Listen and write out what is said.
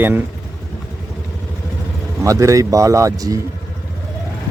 Madurai Balaji.